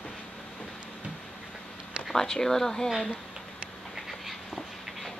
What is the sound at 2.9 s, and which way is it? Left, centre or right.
Speech, centre.